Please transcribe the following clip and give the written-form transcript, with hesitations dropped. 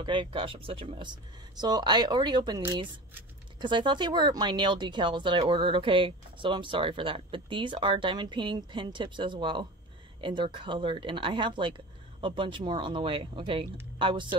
Okay, gosh, I'm such a mess. So I already opened these because I thought they were my nail decals that I ordered, okay? So I'm sorry for that. But these are diamond painting pen tips as well, and they're colored, and I have like a bunch more on the way, okay? I was so